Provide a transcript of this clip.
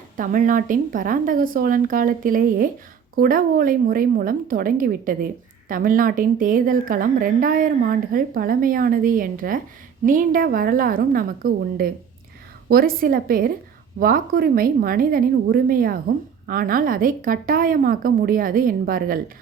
தமிழ்நாட்டின் பராந்தக சோழன் காலத்திலேயே குடவோலை முறை மூலம் தொடங்கிவிட்டது. தமிழ்நாட்டின் தேர்தல் களம் 2000 ஆண்டுகள் பழமையானது என்ற நீண்ட வரலாறும் நமக்கு உண்டு. ஒரு சில பேர் வாக்குரிமை மனிதனின் உரிமையாகும், ஆனால் அதை கட்டாயமாக்க முடியாது என்பார்கள்.